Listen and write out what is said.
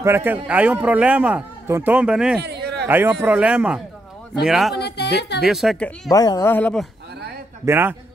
Pero es que hay un problema. Tontón, vení. Hay un problema. Mira, dice que... Vaya, déjala pues. Mira.